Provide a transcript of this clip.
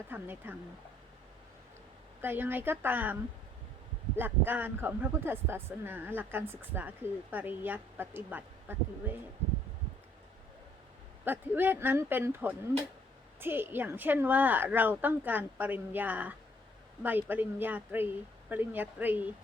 ธรรมในธรรม แต่ยังไงก็ตาม หลักการของพระพุทธศาสนาหลักการศึกษาคือปริยัติปฏิบัติปฏิเวธ ปฏิเวธนั้นเป็นผล ที่อย่างเช่นว่าเราต้องการปริญญา ใบปริญญาตรี ปริญญาตรี